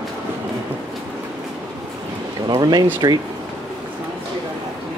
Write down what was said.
Going over Main Street.